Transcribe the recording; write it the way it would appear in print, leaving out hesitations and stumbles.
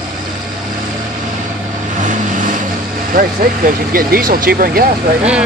Christ's sake, because you can get diesel cheaper than gas right now.